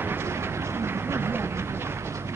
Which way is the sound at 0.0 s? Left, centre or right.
Right.